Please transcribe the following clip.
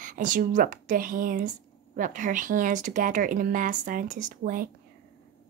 And she rubbed her hands together in a mad scientist way.